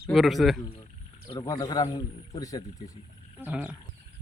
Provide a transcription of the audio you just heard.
গরুর চেয়ে। ওটা বন্ধ করে আমি পরিচয় দিতেছি। হ্যাঁ।